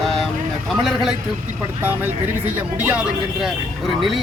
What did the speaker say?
தமிழர்களை திருப்திப்படுத்தாமல் தெரிவு செய்ய முடியாது என்கின்ற ஒரு நிலை.